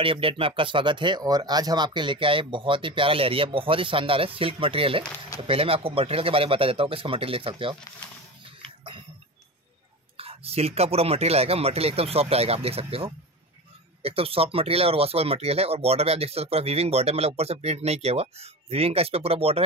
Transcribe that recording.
Update में आपका स्वागत है। और आज हम आपके लेके आए बहुत ही प्यारा लहरिया, बहुत ही शानदार है, सिल्क मटेरियल है। तो पहले मैं आपको मटेरियल के बारे में बता देता हूँ कि इसका मटेरियल देख सकते हो। सिल्क का पूरा मटेरियल आएगा, मटेरियल एकदम सॉफ्ट आएगा, आप देख सकते हो एकदम सॉफ्ट मटेरियल है और वॉशेबल मटेरियल है। और बॉर्डर पे आप देख सकते हो पूरा वीविंग बॉर्डर, मतलब ऊपर से प्रिंट नहीं किया हुआ, वीविंग का इस पर पूरा बॉर्डर है।